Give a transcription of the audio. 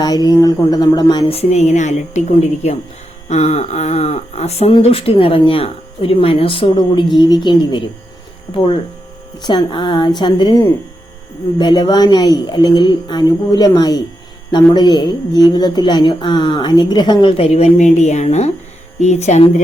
കാര്യങ്ങൾ കൊണ്ട് നമ്മുടെ മനസ്സിനെ ഇങ്ങനെ അലട്ടിക്കൊണ്ടിരിക്കും. അസന്തുഷ്ടി നിറഞ്ഞ ഒരു മനസ്സോടുകൂടി ജീവിക്കേണ്ടി വരും. അപ്പോൾ ചന്ദ്രൻ ബലവാനായി അല്ലെങ്കിൽ അനുകൂലമായി നമ്മുടെ ജീവിതത്തിൽ അനുഗ്രഹങ്ങൾ തരുവാൻ വേണ്ടിയാണ് ഈ ചന്ദ്രൻ.